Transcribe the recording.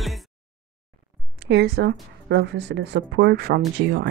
Here so, love is the support from Gio.